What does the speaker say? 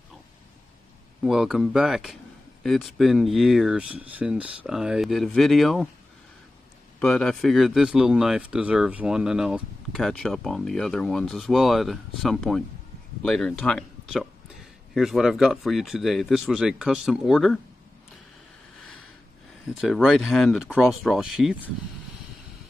Welcome back. It's been years since I did a video, but I figured this little knife deserves one, and I'll catch up on the other ones as well at some point later in time. So here's what I've got for you today. This was a custom order. It's a right-handed cross-draw sheath.